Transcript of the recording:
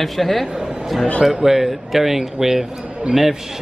Nevşehir, but we're going with.